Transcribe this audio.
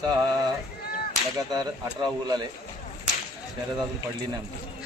आता लगातार 18 उल आले, शर्यत अजून पडली नाही आमची.